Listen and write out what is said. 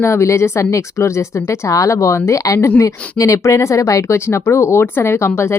Villages అన్ని explore చేస్తుంటే చాలా బాగుంది. అండ్ నేను ఎప్పుడైనా సరే బయటకు వచ్చినప్పుడు ఓట్స్ అనేవి కంపల్సరీ.